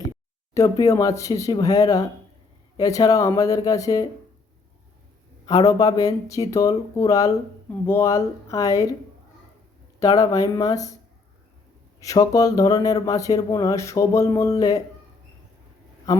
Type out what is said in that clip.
তো প্রিয় মাছ চাষি ভাইয়েরা, এছাড়াও আমাদের কাছে আরও পাবেন চিতল, কুড়াল, বোয়াল, আইর, তারা বাইম মাছ, সকল ধরনের মাছের পোনা সবল মূল্যে।